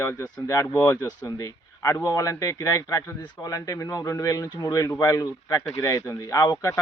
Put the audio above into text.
వస్తుంది, ఆడికి పోవాల్సి వస్తుంది. ఆడికి పోవాలంటే కిరాయికి ట్రాక్టర్ తీసుకోవాలంటే మినిమం 2000 నుంచి 3000 రూపాయలు ట్రాక్టర్ కిరాయి అవుతుంది. ఆ ఒక్క.